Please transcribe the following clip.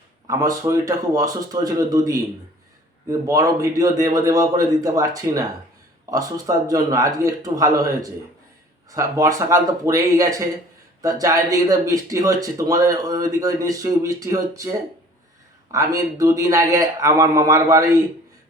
আমার শরীরটা খুব অসুস্থ হয়েছিল দুদিন, কিন্তু বড় ভিডিও দেবো দেবো করে দিতে পারছি না অসুস্থতার জন্য। আজকে একটু ভালো হয়েছে। বর্ষাকাল তো পড়েই গেছে, তা চারিদিকে তো বৃষ্টি হচ্ছে, তোমাদের ওইদিকে নিশ্চয়ই বৃষ্টি হচ্ছে। আমি দুদিন আগে আমার মামার বাড়ি।